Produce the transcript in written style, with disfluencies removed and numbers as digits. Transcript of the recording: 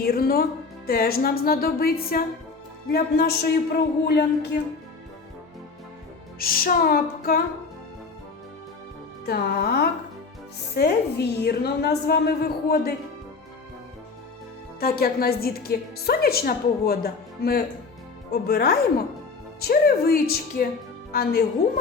Вірно, теж нам знадобиться для нашої прогулянки. Шапка. Так, все вірно в нас з вами виходить. Так як в нас, дітки, сонячна погода, ми обираємо черевички, а не гума.